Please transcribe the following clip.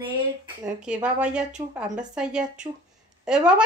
Okay፣ እባብ አያችሁ፣ አንበሳ አያችሁ፣ እባብ።